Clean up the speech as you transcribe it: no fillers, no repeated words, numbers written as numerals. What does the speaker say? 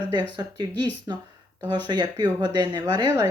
Твердих сортів дійсно, того що я півгодини варила.